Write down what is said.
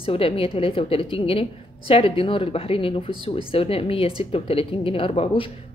السوداء 133 جنيه. سعر الدينار البحريني اليوم في السوق السوداء 136 جنيه 4 قروش.